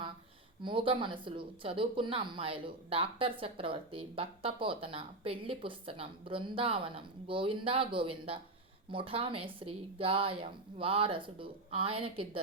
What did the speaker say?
మూగ మనసులు, చదువుకున్న అమ్మాయిలు, డాక్టర్ చక్రవర్తి, భక్తపోతన, పెళ్లి పుస్తకం, బృందావనం, గోవిందా గోవిందా, ముఠామేస్త్రి, గాయం, వారసుడు, ఆయనకిద్దరు.